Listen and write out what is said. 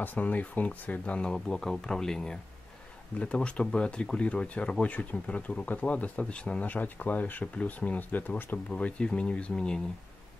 Основные функции данного блока управления. Для того, чтобы отрегулировать рабочую температуру котла, достаточно нажать клавиши плюс-минус для того, чтобы войти в меню изменений.